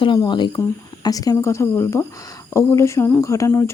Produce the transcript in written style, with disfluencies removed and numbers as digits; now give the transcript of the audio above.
আসসালামু আলাইকুম। আজকে আমি কথা বলবো ওভুলেশন ঘটানোর।